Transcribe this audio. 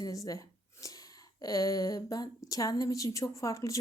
Ben kendim için çok farklı.